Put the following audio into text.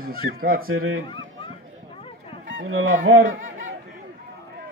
Se cațere până la VAR.